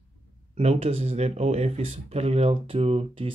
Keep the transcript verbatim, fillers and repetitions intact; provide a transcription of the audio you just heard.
Notice is that O F is parallel to D.